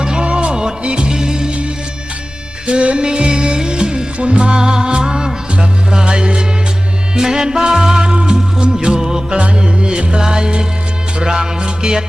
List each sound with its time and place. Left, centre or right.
0.0 s music: right
2.6 s music: right
7.2 s music: centre